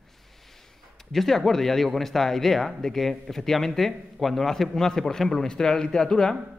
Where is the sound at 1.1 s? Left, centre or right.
Centre.